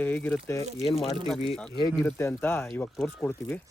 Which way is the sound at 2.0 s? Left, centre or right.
Centre.